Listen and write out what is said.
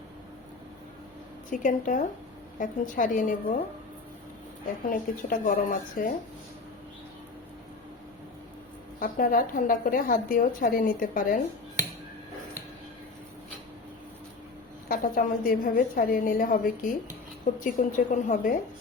চিকেনটা এখন ছাড়িয়ে নেব। এখন কিছুটা গরম আছে, আপনারা ঠান্ডা করে হাত দিয়েও ছাড়িয়ে নিতে পারেন। কাঁটা চামচ দিয়ে এভাবে ছাড়িয়ে নিলে হবে কি, খুব চিকন চিকন হবে।